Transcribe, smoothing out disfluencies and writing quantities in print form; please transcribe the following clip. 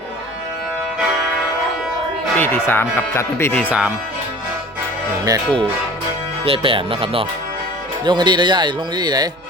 ปีที่3ครับจัดเป็นปีที่3นี่แม่คู่ ยายแป่นเนาะครับเนาะ ยงให้ดีนะยายลงให้ดีไหน